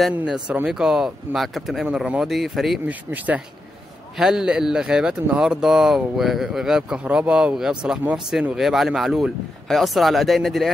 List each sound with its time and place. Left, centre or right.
0.5 s speech: centre
2.9 s speech: centre
4.2 s speech: centre